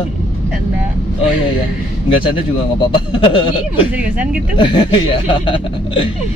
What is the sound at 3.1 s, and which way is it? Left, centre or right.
Speech, left.